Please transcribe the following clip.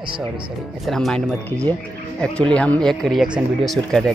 Sorry sorry, इतना mind मत कीजिए। एक्चुअली हम एक reaction video shoot कर रहे।